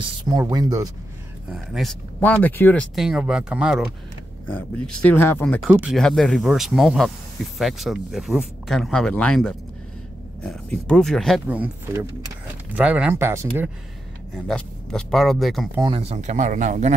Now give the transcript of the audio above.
Small windows, and it's one of the cutest thing about Camaro. But you still have on the coupes, you have the reverse mohawk effect, so the roof kind of have a line that improves your headroom for your driver and passenger, and that's part of the components on Camaro. Now I'm gonna